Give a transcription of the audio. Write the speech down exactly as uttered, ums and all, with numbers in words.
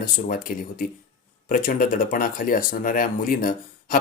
सुरुवात केली होती. प्रचंड दडपणाखाली असणाऱ्या मुलीनं हा.